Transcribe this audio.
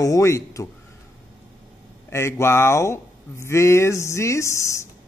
8 é igual vezes.